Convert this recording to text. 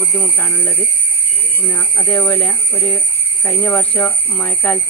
ബുദ്ധിമുട്ടാണുള്ളത്. പിന്നെ അതേപോലെ ഒരു കഴിഞ്ഞ വർഷം മഴക്കാലത്ത്.